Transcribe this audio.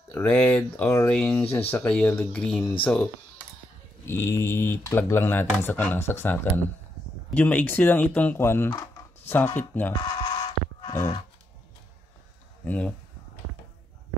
Red, orange, at saka yellow, green. So, i-plug lang natin sa kanang saksakan. Medyo maigsi lang itong kwan, sakit niya. Oh. You know?